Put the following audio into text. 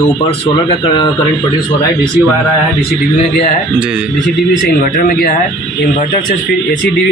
ऊपर सोलर का current produce हो रहा है, डीसी वायर आया है, डीसीडीबी में गया है, जी। डीसीडीबी से इन्वर्टर में गया है, इन्वर्टर से फिर एसीडीबी।